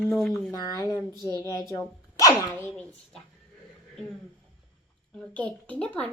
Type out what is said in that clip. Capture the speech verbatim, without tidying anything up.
ഒന്നും നാലും ശനിയാഴ്ച ഒക്കെ ഞാൻ ഇഷ്ടം. നമുക്ക് എട്ടിന്റെ പണി.